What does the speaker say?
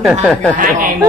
2 ngày.